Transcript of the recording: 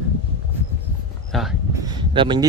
Rồi, giờ mình đi.